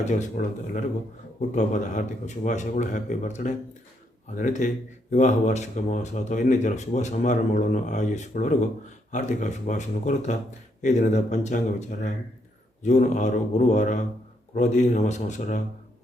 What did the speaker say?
ಆಚರಿಸಿಕೊಳ್ಳುವಂಥ ಎಲ್ಲರಿಗೂ ಹುಟ್ಟುಹಬ್ಬದ ಹಾರ್ದಿಕ ಶುಭಾಶಯಗಳು. Happy birthday. ಅದೇ ರೀತಿ ವಿವಾಹ ವಾರ್ಷಿಕ ಮಹೋತ್ಸವ ಅಥವಾ ಇನ್ನಿತರ ಶುಭ ಸಮಾರಂಭಗಳನ್ನು ಆಯೋಜಿಸಿಕೊಳ್ಳುವವರೆಗೂ ಹಾರ್ದಿಕ ಶುಭಾಶಯವನ್ನು ಕೋರುತ್ತಾ ಈ ದಿನದ ಪಂಚಾಂಗ ವಿಚಾರ. ಜೂನ್ 6 ಗುರುವಾರ, ಕ್ರೋಧಿ ನಾಮ ಸಂವತ್ಸರ.